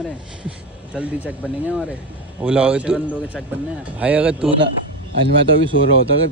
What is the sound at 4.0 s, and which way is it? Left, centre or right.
Speech, centre.